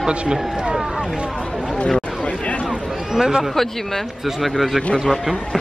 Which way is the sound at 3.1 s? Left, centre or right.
Centre.